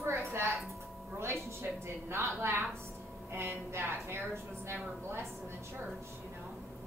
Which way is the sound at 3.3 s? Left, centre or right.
Right.